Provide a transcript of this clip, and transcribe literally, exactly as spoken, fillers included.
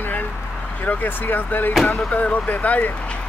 Quiero que sigas deleitándote de los detalles.